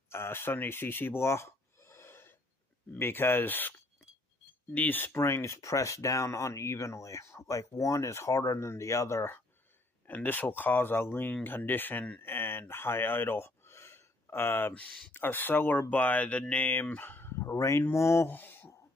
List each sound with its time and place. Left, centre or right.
0.1 s speech: left
4.7 s speech: left
10.0 s speech: left
18.3 s a sound: left